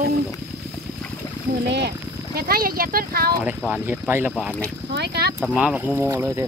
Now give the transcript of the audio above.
มื้อแรก แต่ถ้าอย่าเหยียบต้นเขา เอาเลย หว่านเห็ดไปละบาดนี่ ถอยกลับ สมาบักโมโมเลยเท